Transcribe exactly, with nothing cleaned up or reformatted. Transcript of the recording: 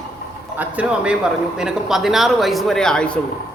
അച്ഛനും അമ്മയും പറഞ്ഞു, നിനക്ക് പതിനാറ് വയസ്സ് വരെ ആയുസുള്ളൂ.